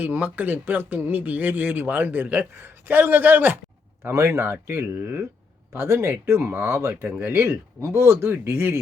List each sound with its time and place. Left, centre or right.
0.0 s speech: right
4.0 s speech: right
5.7 s speech: right